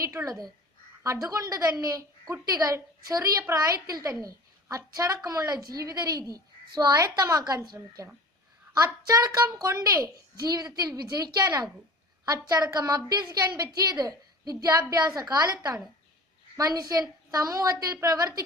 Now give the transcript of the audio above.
ട്ടുള്ളത്. അതുകൊണ്ട് തന്നെ കുട്ടികൾ ചെറിയ പ്രായത്തിൽ തന്നെ അച്ചടക്കമുള്ള ജീവിത രീതി സ്വായത്തമാക്കാൻ ശ്രമിക്കണം. അച്ചടക്കം കൊണ്ടേ ജീവിതത്തിൽ വിജയിക്കാനാകൂ. അച്ചടക്കം അഭ്യസിക്കാൻ പറ്റിയത് വിദ്യാഭ്യാസ കാലത്താണ്. മനുഷ്യൻ സമൂഹത്തിൽ പ്രവർത്തി.